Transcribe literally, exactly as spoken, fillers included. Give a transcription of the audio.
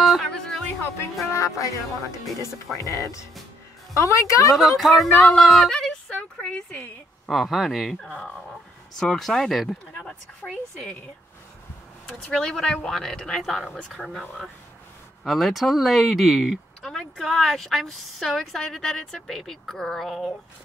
I was really hoping for that, but I didn't want it to be disappointed. Oh my God, little Carmela! That is so crazy. Oh, honey. Oh. So excited. I know, that's crazy. It's really what I wanted, and I thought it was Carmela. A little lady. Oh my gosh, I'm so excited that it's a baby girl.